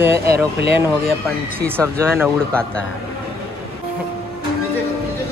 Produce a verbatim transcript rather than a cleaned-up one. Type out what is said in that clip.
Aeroplane हो गया, पंछी सब जो है ना उड़ पाता है।